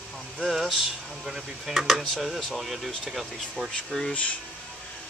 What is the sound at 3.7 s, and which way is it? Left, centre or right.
Speech, centre.